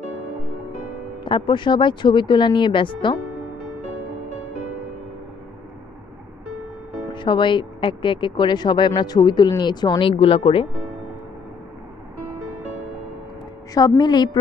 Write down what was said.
তারপর সবাই ছবি তোলা নিয়ে ব্যস্ত। সবাই একে একে করে সবাই আমরা ছবি তুলে নিয়েছি অনেকগুলো করে। সব মিলিয়ে।